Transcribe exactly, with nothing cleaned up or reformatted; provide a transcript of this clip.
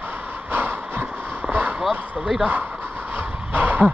Got the gloves, the leader.